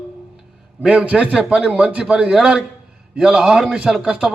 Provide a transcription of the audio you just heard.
మేము చేసే పని మంచి పని చేయడానికి ఇవాళ ఆహర్నిశాలు కష్టపడి.